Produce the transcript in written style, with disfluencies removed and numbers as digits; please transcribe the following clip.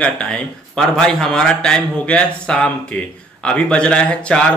का टाइम, पर भाई हमारा टाइम हो गया है शाम के, अभी बज रहा है 4।